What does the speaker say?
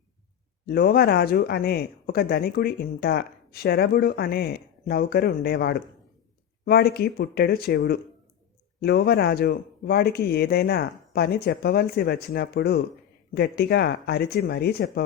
లోవరాజు అనే ఒక ధనికుడి ఇంట శరభుడు అనే నౌకరు ఉండేవాడు. వాడికి పుట్టెడు చెవుడు. లోవరాజు వాడికి ఏదైనా పని చెప్పవలసి వచ్చినప్పుడు గట్టిగా అరిచి మరీ చెప్ప.